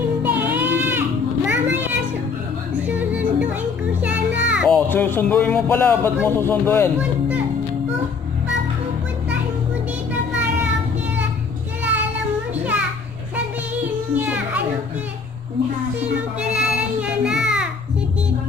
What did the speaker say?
Hindi! Mamaya susunduin ko siya na. Oh, susunduin mo pala. Ba't mo susunduin? Papupuntahin ko dito para kilala mo siya. Sabihin niya sino kilala niya na. Si Tito.